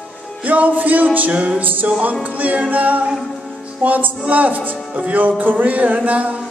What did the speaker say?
Your future's so unclear now. What's left of your career now?